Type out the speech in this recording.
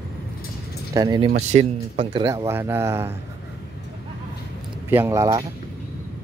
Dan ini mesin penggerak wahana Biang Lala.